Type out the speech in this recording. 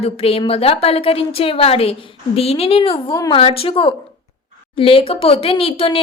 ప్రేమగా పలకరించేవాడే. దీనిని నువ్వు మార్చుకో, లేకపోతే నీతో.